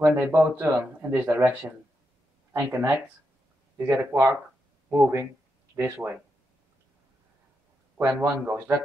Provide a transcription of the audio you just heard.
When they both turn in this direction and connect, you get a quark moving this way. When one goes that